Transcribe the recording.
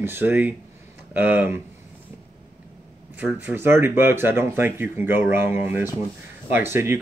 Can see, for 30 bucks, I don't think you can go wrong on this one. Like I said, you